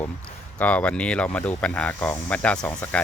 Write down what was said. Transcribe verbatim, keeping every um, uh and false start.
ผมก็วันนี้เรามาดูปัญหาของ Mazda สอง Sky.